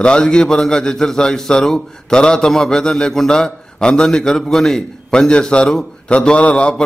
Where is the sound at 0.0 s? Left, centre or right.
Centre.